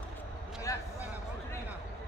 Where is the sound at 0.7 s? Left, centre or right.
Centre.